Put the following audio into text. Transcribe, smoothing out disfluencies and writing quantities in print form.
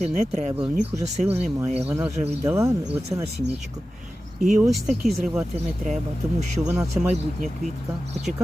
Не треба, в них вже сили немає. Вона вже віддала оце насіннячко. І ось такі зривати не треба, тому що вона це майбутня квітка. Почекай.